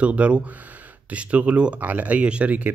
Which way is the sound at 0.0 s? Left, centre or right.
Right.